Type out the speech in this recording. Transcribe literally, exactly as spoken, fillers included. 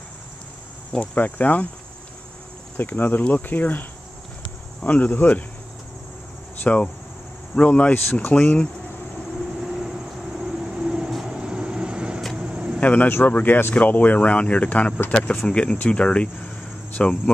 Walk back down, take another look here under the hood. So real nice and clean. Have a nice rubber gasket all the way around here to kind of protect it from getting too dirty. So.